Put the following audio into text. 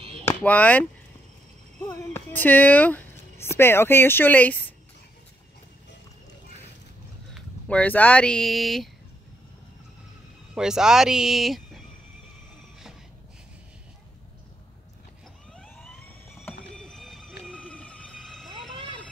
1, 2, spin. Okay, your shoelace. Where's Adi? Where's Adi?